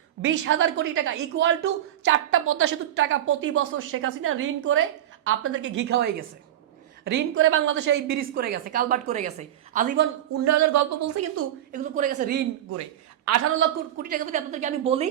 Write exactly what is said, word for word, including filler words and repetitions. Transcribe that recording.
বিশ হাজার কোটি টাকা ইকুয়াল টু চারটা পদ্মা সেতুর টাকা প্রতি বছর শেখ হাসিনা ঋণ করে আপনাদেরকে ঘি খাওয়াই গেছে। ঋণ করে বাংলাদেশে এই ব্রিজ করে গেছে, কালভার্ট করে গেছে। আজীবন উন্নয়নের গল্প বলছে, কিন্তু এগুলো করে গেছে ঋণ করে। আঠারো লক্ষ কোটি টাকা যদি আপনাদেরকে আমি বলি।